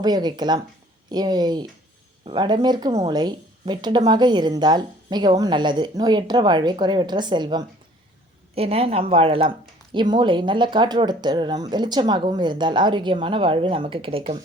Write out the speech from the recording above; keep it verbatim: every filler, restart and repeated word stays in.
உபயோகிக்கலாம். வடமேற்கு மூலை வெற்றிடமாக இருந்தால் மிகவும் நல்லது. நோயற்ற வாழ்வே குறைவற்ற செல்வம் என நாம் வாழலாம். இம்மூலை நல்ல காற்றோட்டத்துடனும் வெளிச்சமாகவும் இருந்தால் ஆரோக்கியமான வாழ்வு நமக்கு கிடைக்கும்.